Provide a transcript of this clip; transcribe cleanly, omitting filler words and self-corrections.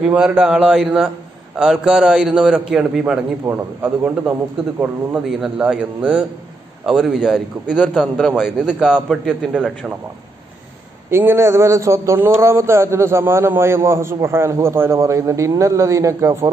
നബിമാരുടെ ആൾക്കാരായിരുന്നവരൊക്കെയാണ് ഇപ്പോൾ ഈ മടങ്ങിപ്പോണത്. അതുകൊണ്ട് നമുക്കിത് കൊള്ളുന്ന ദീനല്ല എന്ന് അവർ വിചാരിക്കും. ഇതൊരു തന്ത്രമായിരുന്നു. ഇത് കാപട്യത്തിന്റെ ലക്ഷണമാണ്. ഇങ്ങനെ അതുപോലെ 90-ാമത്തെ ആയത്തിന് സമാനമായി അല്ലാഹു സുബ്ഹാനഹു വ തആല പറയുന്നുണ്ട്, ഇന്നല്ലദീന കഫറു.